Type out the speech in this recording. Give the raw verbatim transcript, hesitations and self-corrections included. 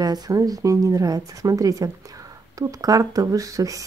Но здесь мне не нравится. Смотрите, тут карта высших.